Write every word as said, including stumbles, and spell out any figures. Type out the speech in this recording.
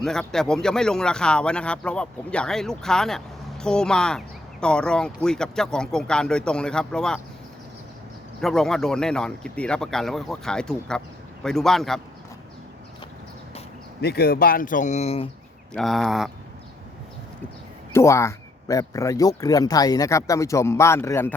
นะครับ แต่ผมจะไม่ลงราคาไว้นะครับ เพราะว่าผมอยากให้ลูกค้าเนี่ยโทรมาต่อรองคุยกับเจ้าของโครงการโดยตรงเลยครับ เพราะว่า รับรองว่าโดนแน่นอนกิติรับประกันแล้วว่าเขาขายถูกครับ ไปดูบ้านครับ นี่คือบ้านทรง อ่า จั่ว แบบประยุกต์เรือนไทยนะครับท่านผู้ชมบ้านเรือนไทย